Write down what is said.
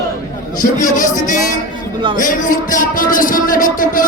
সুপ্রিয় উপস্থিতি, এই মুহূর্তে আপনাদের সামনে বক্তব্য।